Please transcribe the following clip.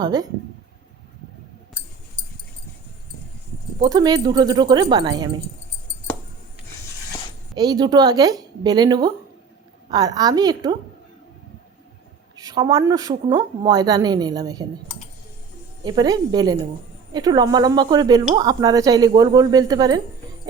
হবে। প্রথমে দুটো দুটো করে বানাই আমি। এই দুটো আগে বেলে নেব। আর আমি একটু সামান্য শুকনো ময়দা নিয়ে নিলাম এখানে। এরপরে বেলে নেব। একটু লম্বা লম্বা করে বেলবো, আপনারা চাইলে গোল গোল বেলতে পারেন।